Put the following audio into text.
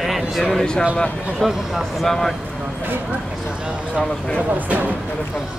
زينين ان شاء الله. السلام عليكم. ان شاء الله بخير.